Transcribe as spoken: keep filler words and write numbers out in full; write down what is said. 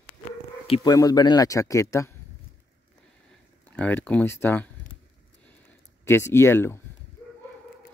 Aquí podemos ver en la chaqueta, a ver cómo está, que es hielo.